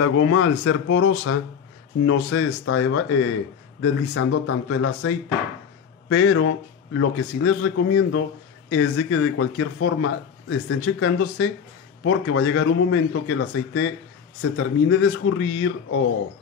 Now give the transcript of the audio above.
La goma, al ser porosa, no se está deslizando tanto el aceite, pero lo que sí les recomiendo es de que de cualquier forma estén checándose, porque va a llegar un momento que el aceite se termine de escurrir o